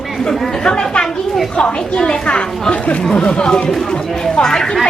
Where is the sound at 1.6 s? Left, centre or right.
Left.